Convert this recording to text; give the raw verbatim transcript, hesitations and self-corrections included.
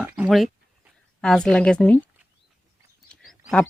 मुळे आज लगेच मी पाप.